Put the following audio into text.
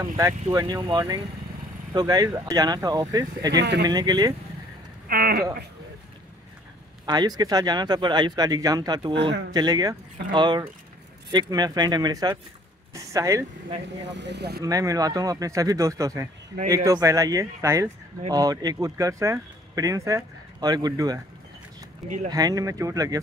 Back to a new morning. So guys, जाना था office agent से मिलने के लिए, तो आयुष के साथ जाना था, पर आयुष का आज एग्ज़ाम था तो वो चले गया। और एक मेरा फ्रेंड है मेरे साथ, साहिल। मैं मिलवाता हूँ अपने सभी दोस्तों से। एक तो पहला ये साहिल, और एक उत्कर्ष है, प्रिंस है और एक गुड्डू है। हैंड में चोट लगी है।